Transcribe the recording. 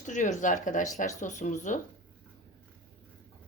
Karıştırıyoruz arkadaşlar sosumuzu.